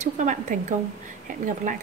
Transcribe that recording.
Chúc các bạn thành công. Hẹn gặp lại.